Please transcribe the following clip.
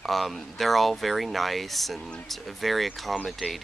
They're all very nice and very accommodating.